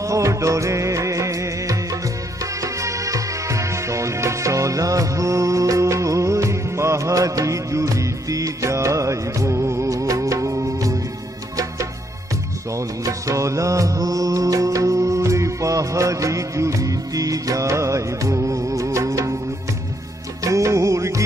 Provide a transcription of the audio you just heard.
দৰে চঞ্চলা হৈ পাহাৰী জুৰিটি যায় বৈ, চঞ্চলা হৈ পাহাৰী জুৰিটি যায় বৈ। মোৰ।